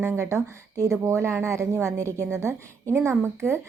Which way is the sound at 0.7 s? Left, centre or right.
Right.